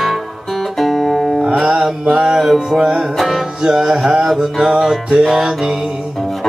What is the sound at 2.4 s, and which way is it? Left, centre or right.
Music, centre.